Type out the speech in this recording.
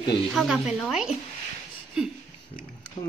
Không cần phải nói. Không.